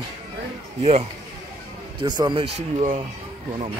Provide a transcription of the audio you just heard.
Yeah. Just make sure you going on.